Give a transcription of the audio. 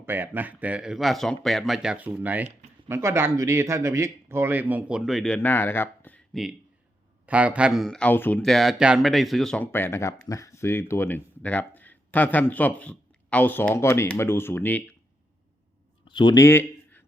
28นะแต่ว่า 28 มาจากสูตรไหน มันก็ดังอยู่ดีท่านจะพิกเพราะเลขมงคลด้วยเดือนหน้านะครับ นี่ ถ้าท่านเอาศูนย์แต่อาจารย์ไม่ได้ซื้อ 28 นะครับนะซื้ออีกตัวหนึ่งนะครับ ถ้าท่านชอบเอา2ก็นี่มาดูสูตรนี้ สูตรนี้